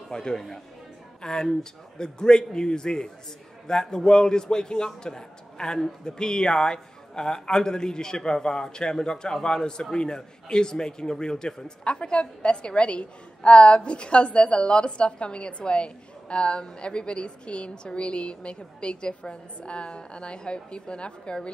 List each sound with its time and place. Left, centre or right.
0.1 s a man's voice: centre